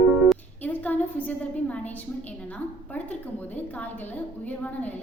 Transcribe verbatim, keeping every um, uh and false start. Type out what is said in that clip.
இதற்கான physiotherapy management என்னன்னா, படுத்திருக்கும் போது கால்களை உயர்வான நிலையில.